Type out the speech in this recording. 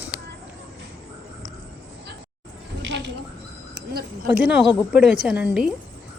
పుదీనా ఒక గుప్పెడు వేసానండి.